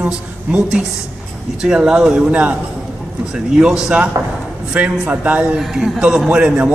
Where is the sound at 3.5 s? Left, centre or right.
Centre.